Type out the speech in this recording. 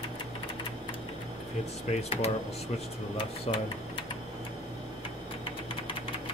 If you hit spacebar, it will switch to the left side.